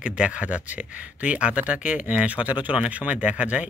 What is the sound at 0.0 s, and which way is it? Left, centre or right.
Speech, right.